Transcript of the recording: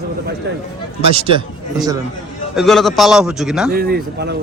22টা। আচ্ছা, এগুলো তো পালা উপযোগী না?